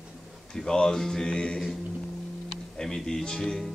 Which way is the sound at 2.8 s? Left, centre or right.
Centre.